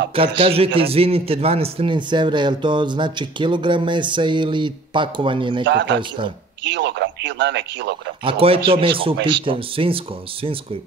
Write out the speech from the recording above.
Kad kažete, izvinite, 12-13 evra, je li to znači kilogram mesa ili pakovanje neko koje stavlja? Kilogram, ne, kilogram. A koje je to meso u pitanju? Svinjsko je u